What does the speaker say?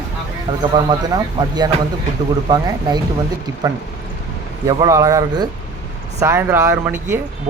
அதுக்கப்புறம் பார்த்தீங்கன்னா மத்தியானம் வந்து ஃபுட்டு கொடுப்பாங்க. நைட்டு வந்து டிஃபன். எவ்வளோ அழகாக இருக்குது. சாயந்தரம் 6 மணிக்கு.